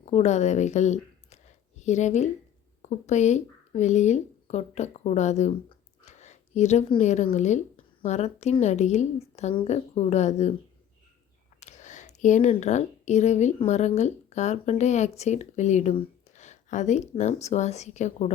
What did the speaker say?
கூடாதவைகள்: இரவில் குப்பையை வெளியில் கொட்டக்கூடாது. இரவு நேரங்களில் மரத்தின் அடியில் தங்கக்கூடாது. ஏனென்றால் இரவில் மரங்கள் கார்பன் டை ஆக்சைடு வெளியிடும். அதை நாம் சுவாசிக்கக்கூடாது.